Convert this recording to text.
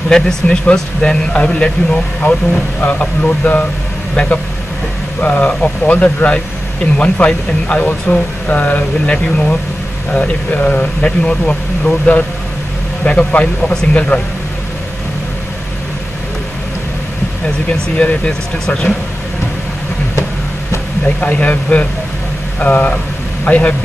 Let this finish first, then I will let you know how to upload the backup of all the drive in one file, and I also will let you know to upload the backup file of a single drive. As you can see here, it is still searching. Like I have